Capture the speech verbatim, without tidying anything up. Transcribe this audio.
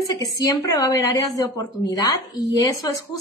Que siempre va a haber áreas de oportunidad y eso es justo.